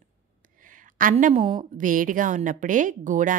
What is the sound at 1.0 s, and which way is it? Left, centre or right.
A woman's voice, right.